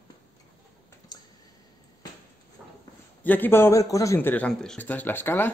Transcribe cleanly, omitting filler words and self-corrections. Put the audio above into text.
Y aquí podemos ver cosas interesantes. Esta es la escala.